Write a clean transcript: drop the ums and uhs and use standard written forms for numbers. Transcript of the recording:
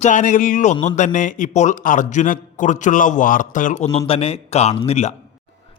ചാനലുകളിൽ ഒന്നും തന്നെ ഇപ്പോൾ അർജുനെക്കുറിച്ചുള്ള വാർത്തകൾ ഒന്നും തന്നെ കാണുന്നില്ല.